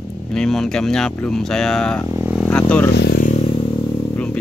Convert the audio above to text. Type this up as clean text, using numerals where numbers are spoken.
Ini moncamnya belum saya atur, belum.